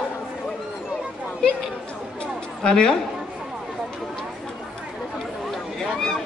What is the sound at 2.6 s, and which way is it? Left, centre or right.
Speech, centre.